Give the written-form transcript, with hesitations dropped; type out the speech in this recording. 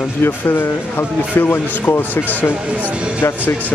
How do you feel when you score six, that six?